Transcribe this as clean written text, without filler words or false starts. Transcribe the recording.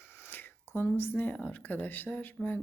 Konumuz ne arkadaşlar? Ben